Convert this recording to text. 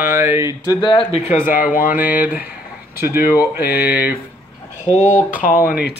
I did that because I wanted to do a whole colony